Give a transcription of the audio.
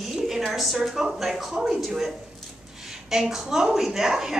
In our circle, let Chloe do it. And Chloe, that